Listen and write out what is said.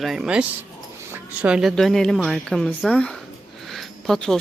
Liraymış. Şöyle dönelim arkamıza. Patos.